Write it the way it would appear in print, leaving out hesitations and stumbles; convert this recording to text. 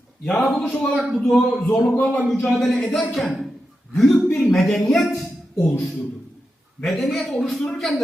Yaratılış olarak bu zorluklarla mücadele ederken büyük bir medeniyet oluşturdu. Medeniyet oluştururken de